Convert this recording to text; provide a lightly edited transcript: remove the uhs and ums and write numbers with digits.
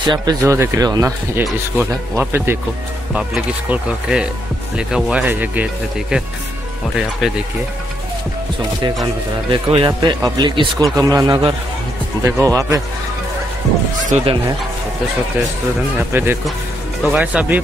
यहाँ पे जो देख रहे हो ना, ये स्कूल है। वहाँ पे देखो पब्लिक स्कूल करके लिखा हुआ है, ये गेट है, ठीक है। और यहाँ पे देखिए चौथे का नजारा देखो, यहाँ पे पब्लिक स्कूल कमला नगर देखो, वहाँ पे स्टूडेंट है, छोटे छोटे स्टूडेंट यहाँ पे देखो। तो गाइस अभी।